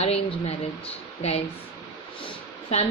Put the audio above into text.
Arrange marriage, guys.